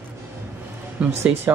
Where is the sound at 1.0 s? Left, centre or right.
Centre.